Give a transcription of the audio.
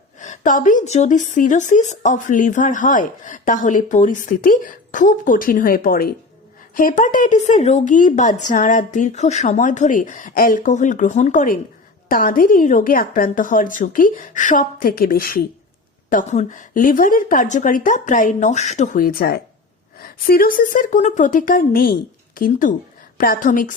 তবে যদি cirrhosis of liver হয়, তাহলে পরিস্থিতি খুব কঠিন হয়ে পড়ে। হেপাটাইটিসের রোগী বা যাঁরা দীর্ঘ সময় ধরে অ্যালকোহল গ্রহণ করেন, তাদের এই রোগে আক্রান্ত হওয়ার ঝুঁকি সব থেকে বেশি। তখন লিভারের কার্যকারিতা প্রায় নষ্ট হয়ে যায়। সিরোসিসের কোনো প্রতিকার নেই, কিন্তু প্রাথমিক।